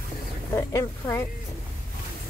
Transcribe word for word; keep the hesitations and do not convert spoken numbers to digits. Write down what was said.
The imprint.